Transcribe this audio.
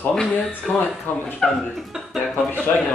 Kommen jetzt? Komm, komm, entspann dich. Ja, komm, ich steige.